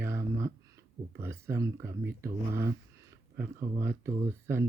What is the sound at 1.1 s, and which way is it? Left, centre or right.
Speech, centre.